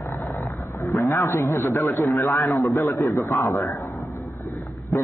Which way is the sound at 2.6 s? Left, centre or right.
Left.